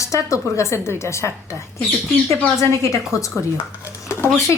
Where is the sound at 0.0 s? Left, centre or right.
Left.